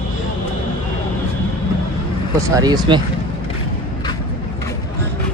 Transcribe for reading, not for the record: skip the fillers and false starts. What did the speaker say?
तो सारी इसमें।